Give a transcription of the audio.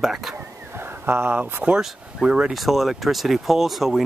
Back. Of course, we already saw electricity poles, so we